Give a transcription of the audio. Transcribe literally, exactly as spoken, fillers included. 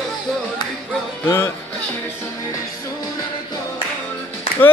Ε.